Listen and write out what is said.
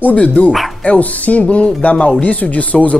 O Bidu é o símbolo da Maurício de Sousa.